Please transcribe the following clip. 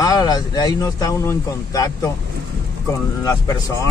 Ahí no está uno en contacto con las personas.